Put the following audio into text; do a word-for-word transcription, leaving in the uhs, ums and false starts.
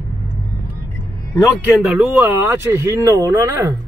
Nó kiện đó lu à, chỉ hình nổ nó nè.